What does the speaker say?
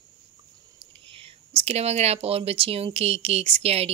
उसके अलावा अगर आप और बच्चियों की केक्स के आइडिया।